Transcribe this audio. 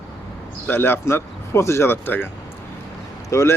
তাহলে আপনার 25,000 টাকা। তাহলে।